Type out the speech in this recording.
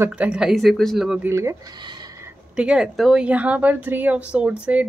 सकता है गाइस ये कुछ लोगों के लिए, ठीक है। तो यहाँ पर 3 ऑफ सोर्ड्स से।